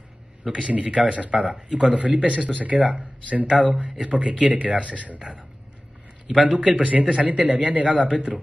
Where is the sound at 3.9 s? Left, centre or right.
Right.